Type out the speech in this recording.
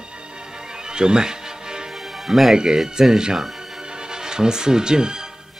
就卖给镇上，从附近。